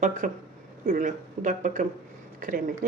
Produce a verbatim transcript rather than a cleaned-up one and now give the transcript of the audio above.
Bakım ürünü. Dudak bakım kremi.